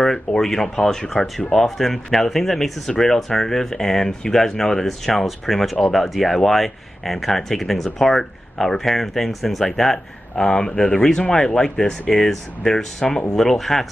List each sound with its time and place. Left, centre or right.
0.4 s speech: centre
5.2 s speech: centre
10.4 s speech: left